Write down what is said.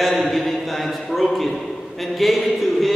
And giving thanks, broke it and gave it to